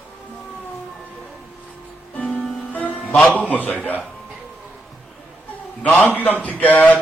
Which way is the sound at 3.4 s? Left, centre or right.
Left.